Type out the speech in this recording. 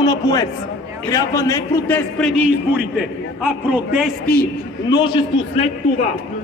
На боец. Трябва не протест преди изборите, а протести множество след това.